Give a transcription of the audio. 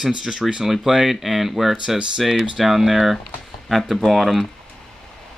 Since just recently played, and where it says saves down there at the bottom.